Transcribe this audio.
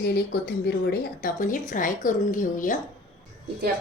कोथिंबीर वडे आता आपण हे फ्राय करून घेऊया. इथे.